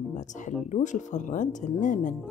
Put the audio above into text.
ما تحلوش الفران تماما.